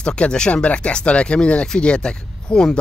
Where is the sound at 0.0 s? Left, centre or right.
Centre.